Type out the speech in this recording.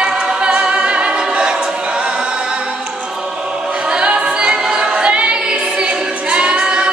Back to find a simpler place in time.